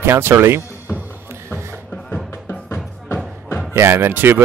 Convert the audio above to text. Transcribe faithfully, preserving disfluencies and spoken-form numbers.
Counts early. Yeah, and then Tuba.